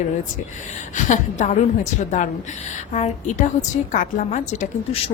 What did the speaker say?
রয়েছে। দারুণ হয়েছিল, দারুণ। আর এটা হচ্ছে কাতলা মাছ, যেটা কিন্তু।